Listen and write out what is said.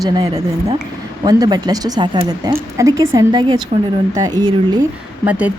ಜನ ಇರೋದ್ರಿಂದ ಒಂದು ಬಟ್ಲಷ್ಟು ಸಾಕಾಗುತ್ತೆ. ಅದಕ್ಕೆ ಸಣ್ಣದಾಗಿ ಹೆಚ್ಕೊಂಡಿರುವಂಥ ಈರುಳ್ಳಿ ಮತ್ತು.